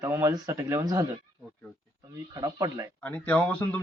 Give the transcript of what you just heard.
तेव्हा माझं सटकल्यावर झालं. Okay okay. तर मी खडा पडलाय. आणि तेव्हापासून.